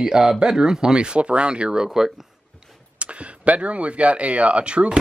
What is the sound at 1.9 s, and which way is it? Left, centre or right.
Speech, centre.